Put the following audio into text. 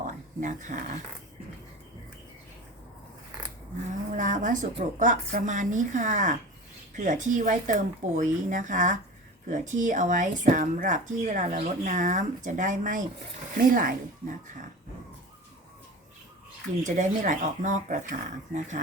อนนะคะ เอาละวัสดุปลูกก็ประมาณนี้ค่ะ เผื่อที่ไว้เติมปุ๋ยนะคะ เผื่อที่เอาไว้สำหรับที่เวลาเรารดน้ำจะได้ไม่ไหลนะคะ ดินจะได้ไม่ไหลออกนอกกระถางนะคะ